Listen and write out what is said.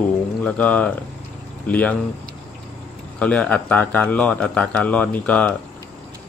งแล้วก็ เลี้ยง เขาเรียกอัตราการรอดอัตราการรอดนี่ก็